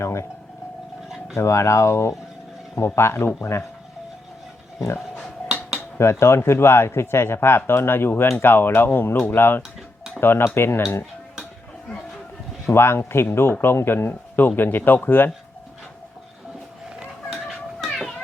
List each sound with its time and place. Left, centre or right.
0.0 s speech: left
1.4 s speech: left
4.9 s a sound: centre
6.0 s speech: left
12.6 s speech: left
17.2 s children playing: centre